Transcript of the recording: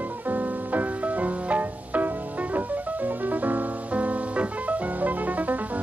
(no speech)